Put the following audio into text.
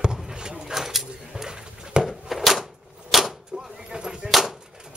Well, you get like this.